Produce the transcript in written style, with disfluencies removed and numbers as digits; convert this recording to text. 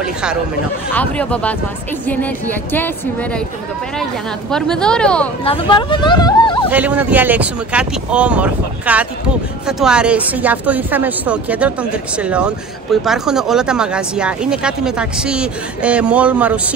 Πολύ χαρούμενο. Αύριο ο μπαμπάς μας έχει γενέθλια και σήμερα ήρθαμε εδώ πέρα για να του πάρουμε δώρο. Να του πάρουμε δώρο! Θέλουμε να διαλέξουμε κάτι όμορφο, κάτι που θα του αρέσει. Γι' αυτό ήρθαμε στο κέντρο των Βρυξελλών, που υπάρχουν όλα τα μαγαζιά. Είναι κάτι μεταξύ μολ.